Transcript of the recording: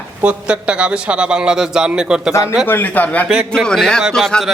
প্রত্যেকটা গাভী সারা বাংলাদেশ জার্নি করতে পারবে। জার্নি করে নিতে পারবে। আর কিচ্ছু হবে না, এত।